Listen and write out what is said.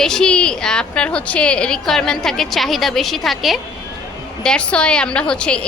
বেশি আপনার হচ্ছে রিকোয়ারমেন্ট থাকে, চাহিদা বেশি থাকে, that's why আমরা হচ্ছে।